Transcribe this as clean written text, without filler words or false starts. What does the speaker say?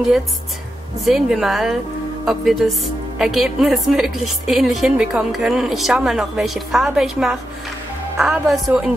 Und jetzt sehen wir mal, ob wir das Ergebnis möglichst ähnlich hinbekommen können. Ich schaue mal noch, welche Farbe ich mache, aber so in